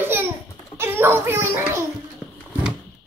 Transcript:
It's not very nice.